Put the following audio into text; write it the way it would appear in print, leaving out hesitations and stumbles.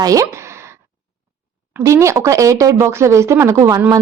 దీన్ని ఒక air tight బాక్స్లో వేస్తే మనకు 1 మంత్.